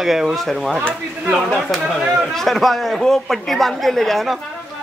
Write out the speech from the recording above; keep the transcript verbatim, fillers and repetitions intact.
गए वो, शर्मा गए, शर्मा गए, वो पट्टी बांध के ले गया ना।